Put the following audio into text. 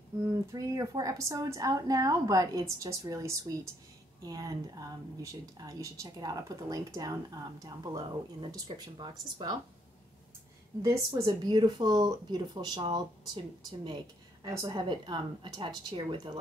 3 or 4 episodes out now, but it's just really sweet, and you should check it out. I'll put the link down below in the description box as well. This was a beautiful, beautiful shawl to make. I also have it attached here with a